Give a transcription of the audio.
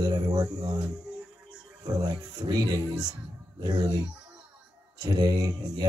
That I've been working on for like 3 days, literally today and yesterday.